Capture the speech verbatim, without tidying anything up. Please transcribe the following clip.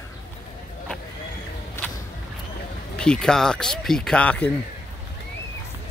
Peacocks, peacocking.